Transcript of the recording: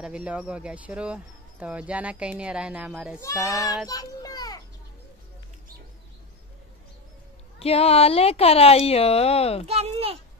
Vlog हो गया शुरू, तो जाना कहीं नहीं, रहना हमारे साथ। क्या लेकर आई हो? गन्ने।